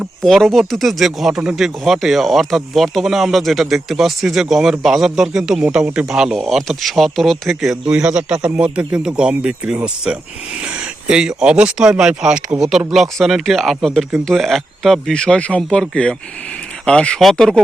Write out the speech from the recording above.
পরবর্তীতে যে ঘটনাটি ঘটে, অর্থাৎ বর্তমানে আমরা যেটা দেখতে পাচ্ছি যে গমের বাজার দর কিন্তু মোটামুটি ভালো, অর্থাৎ 17 থেকে 2000 টাকার মধ্যে কিন্তু গম বিক্রি হচ্ছে। এই অবস্থায় my first কবুতর ব্লগ চ্যানেলটি আপনাদের কিন্তু একটা বিষয় সম্পর্কে সতর্ক।